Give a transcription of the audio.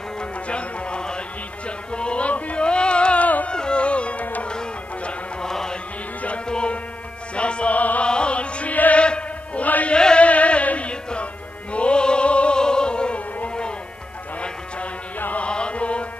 Canvali çato Canvali çato Sawal şuye vaye. Mo. Çani yaro.